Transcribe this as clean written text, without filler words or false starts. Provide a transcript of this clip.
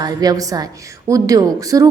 व्यवसाय, उद्योग सुरू.